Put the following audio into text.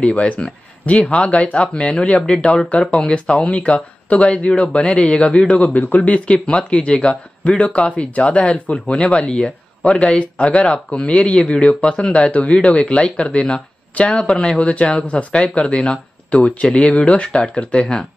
Device में। जी हाँ guys, आप manually update download कर पाओगे Xiaomi का। तो गाइस वीडियो बने रहिएगा, वीडियो को बिल्कुल भी स्किप मत कीजिएगा, वीडियो काफ़ी ज़्यादा हेल्पफुल होने वाली है। और गाइस अगर आपको मेरी ये वीडियो पसंद आए तो वीडियो को एक लाइक कर देना, चैनल पर नए हो तो चैनल को सब्सक्राइब कर देना। तो चलिए वीडियो स्टार्ट करते हैं।